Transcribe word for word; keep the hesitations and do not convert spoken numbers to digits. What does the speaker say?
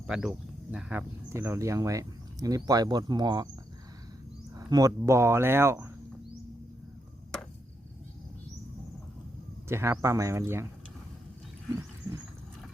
ปลาดุกนะครับ ที่เราเลี้ยงไว้อันนี้ปล่อยหมดหมอ หมดบ่อแล้ว จะหาปลาใหม่มาเลี้ยง